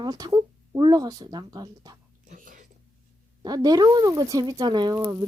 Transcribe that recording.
타고 올라갔어요. 난간을 타고. 나 내려오는 거 재밌잖아요.